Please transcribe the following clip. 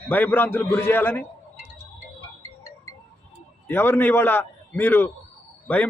భయభ్రాంతులకు గురి చేయాలని? ఎవరిని ఇవాళ మీరు భయం?